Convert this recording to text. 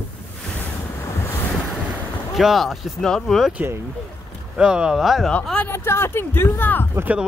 Gosh, it's not working. Oh, I like that. I didn't do that. Look at the